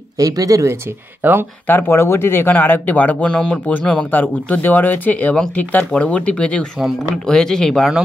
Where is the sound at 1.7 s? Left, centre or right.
Left.